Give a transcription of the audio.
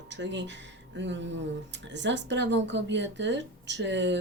Czyli za sprawą kobiety, czy